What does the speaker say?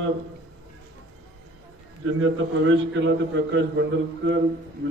ज्यांनी आता प्रवेश केला ते प्रकाश भंडलकर.